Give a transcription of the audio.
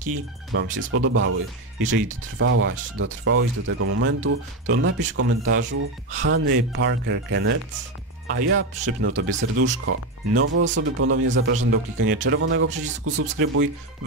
Wam się spodobały. Jeżeli dotrwałeś do tego momentu, to napisz w komentarzu Honey Parker Kenneth, a ja przypnę tobie serduszko. Nowe osoby ponownie zapraszam do klikania czerwonego przycisku subskrybuj.